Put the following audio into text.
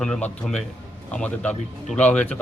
মাধ্যমে আমাদের দাবি তোলা হয়েছে।